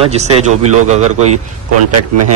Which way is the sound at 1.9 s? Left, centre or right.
Right.